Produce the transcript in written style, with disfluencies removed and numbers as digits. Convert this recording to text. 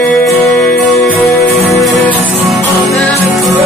On that